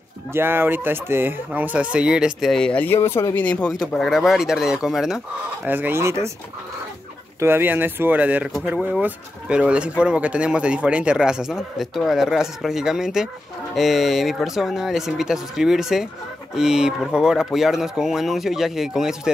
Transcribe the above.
Ya ahorita vamos a seguir, yo solo vine un poquito para grabar y darle de comer, ¿no? A las gallinitas. Todavía no es su hora de recoger huevos, pero les informo que tenemos de diferentes razas, ¿no? De todas las razas prácticamente. Mi persona les invita a suscribirse y por favor apoyarnos con un anuncio, ya que con eso ustedes